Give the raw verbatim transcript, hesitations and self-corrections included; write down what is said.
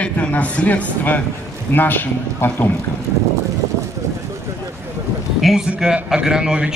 Это наследство нашим потомкам. Музыка Аграновича.